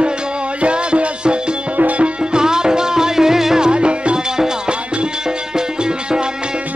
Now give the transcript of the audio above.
गयो यज्ञ सपूर, आप आए हरि अवतारी।